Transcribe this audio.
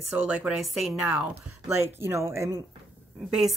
So like when I say now, like, you know, I mean, basically.